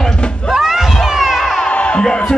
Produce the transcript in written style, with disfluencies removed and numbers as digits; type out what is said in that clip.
You got